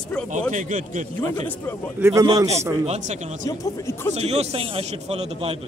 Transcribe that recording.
Spirit of God. Okay, good. You ain't got the Spirit of God. Leave him answer. One second. Your prophet, so you're saying I should follow the Bible?